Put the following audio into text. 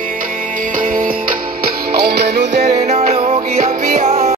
ओ मैनू तेरे नाल हो गया प्यार।